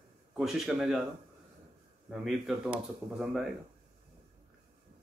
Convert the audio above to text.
कोशिश करने जा रहा हूँ। मैं उम्मीद करता हूँ आप सबको पसंद आएगा।